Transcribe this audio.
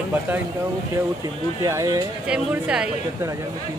बता इनका वो क्या, वो चेंबूर से आए हैं। चेंबूर से आए। 75,000 में तीन।